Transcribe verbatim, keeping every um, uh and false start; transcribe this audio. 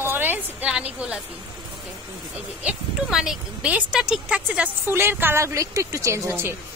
Orange, রানী গোলাপি। ওকে, এই যে একটু মানে বেসটা ঠিক থাকছে, জাস্ট ফুলের কালারগুলো একটু একটু চেঞ্জ হচ্ছে।